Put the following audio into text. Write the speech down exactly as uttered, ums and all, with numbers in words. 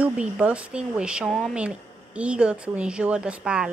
You'll be bursting with charm and eager to enjoy the spotlight.